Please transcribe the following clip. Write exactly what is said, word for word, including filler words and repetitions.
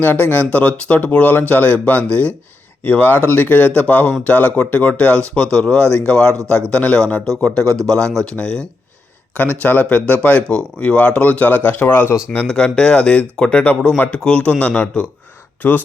అంటే ఇంకా ఇంత రొచ్చుతోటి పూడవాలని చాలా ఇబ్బంది. ఈ వాటర్ లీకేజ్ అయితే పాపం చాలా కొట్టి కొట్టి అలసిపోతారు. అది ఇంకా వాటర్ తగ్గుతూనే లేవు అన్నట్టు, కొట్టే కొద్ది బలంగా వచ్చినాయి. కానీ చాలా పెద్ద పైపు, ఈ వాటర్లో చాలా కష్టపడాల్సి వస్తుంది. ఎందుకంటే అది కొట్టేటప్పుడు మట్టి కూలుతుంది అన్నట్టు. చూ.